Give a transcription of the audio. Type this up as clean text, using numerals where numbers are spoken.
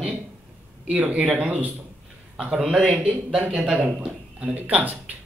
ఈ రకంగా చూస్తాం. అక్కడ ఉన్నది ఏంటి, దానికి ఎంత కలపాలి అనేది కాన్సెప్ట్.